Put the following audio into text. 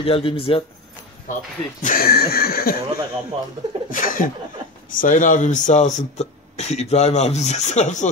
Geldiğimiz yer. Tatlı için. Orada kapandı. Sayın abimiz sağ olsun. İbrahim abimize selam.